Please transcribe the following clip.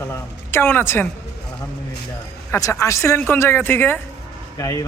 কেমন আছেন? আলহামদুলিল্লাহ। আচ্ছা, আসছিলেন কোন জায়গা থেকে?